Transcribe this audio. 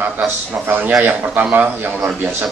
Atas novelnya yang pertama yang luar biasa.